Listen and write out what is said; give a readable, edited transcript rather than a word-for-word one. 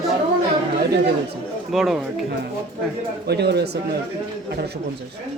হ্যাঁ, ওইটাই কথা বলছি। বড় আর কি। হ্যাঁ, ওইটা পড়বে হচ্ছে আপনার 1850।